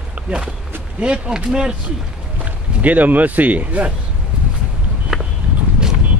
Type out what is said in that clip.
Yes. Gate of Mercy. Gate of Mercy. Yes.